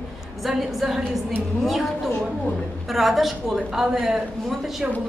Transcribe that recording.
Взагалі з ним ніхто. Рада школи, але Монтача.